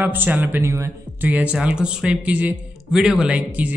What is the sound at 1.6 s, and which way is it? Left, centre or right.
Speech, centre.